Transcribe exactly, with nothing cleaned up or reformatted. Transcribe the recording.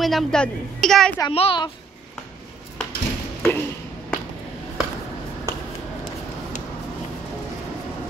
When I'm done. Hey guys, I'm off.